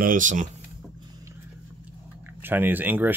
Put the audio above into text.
Notice some Chinese English.